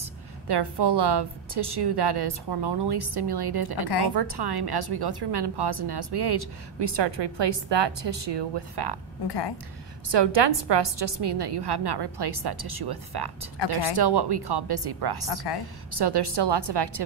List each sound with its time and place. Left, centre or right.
0.0 s a woman's voice: right
9.2 s a woman's voice: left
10.0 s a woman's voice: right